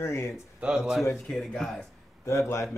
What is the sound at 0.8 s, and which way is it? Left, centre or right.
Speech, centre.